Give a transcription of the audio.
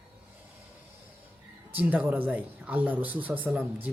চিন্তা করা যায়, আল্লাহ রসুল সাল্লাম।